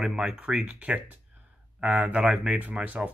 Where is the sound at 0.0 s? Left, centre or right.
Centre.